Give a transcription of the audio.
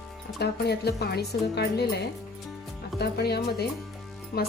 आता आपण यातलं पाणी सगळं काढलेलं आहे. आता आपण यामध्ये